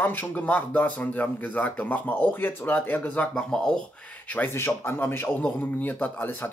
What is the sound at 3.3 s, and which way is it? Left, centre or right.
Speech, centre.